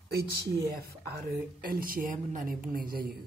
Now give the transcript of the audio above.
HCF आरो LCM होननानै बुंनाय जायो।